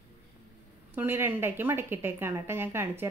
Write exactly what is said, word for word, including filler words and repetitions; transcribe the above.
തുണി രണ്ടാക്കി മടക്കിയിട്ടേക്കാണ് കേട്ടോ, ഞാൻ കാണിച്ചു.